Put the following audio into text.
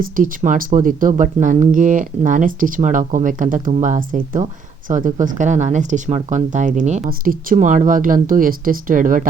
Stitch ಮಾಡಿಸ್ಬೋದಿತ್ತು, but ನನಗೆ ನಾನೇ stitch ಮಾಡಿ ಹಾಕೊಬೇಕಂತ ತುಂಬ ಆಸೆ ಇತ್ತು. ಸೊ ಅದಕ್ಕೋಸ್ಕರ ನಾನೇ ಸ್ಟಿಚ್ ಮಾಡ್ಕೊತಾ ಇದ್ದೀನಿ. ಸ್ಟಿಚ್ ಮಾಡುವಾಗ್ಲಂತೂ ಎಷ್ಟೆಷ್ಟು ಎಡವಟ್ಟು.